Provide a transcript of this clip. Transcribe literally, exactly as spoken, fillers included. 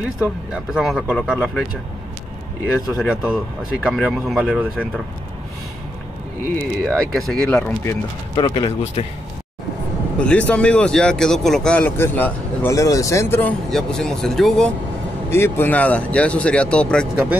Listo, ya empezamos a colocar la flecha. Y esto sería todo. Así cambiamos un valero de centro. Y hay que seguirla rompiendo. Espero que les guste. Pues listo, amigos, ya quedó colocada lo que es la, el valero de centro. Ya pusimos el yugo. Y pues nada, ya eso sería todo prácticamente.